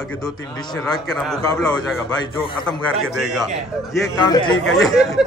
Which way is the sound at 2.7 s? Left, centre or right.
Centre.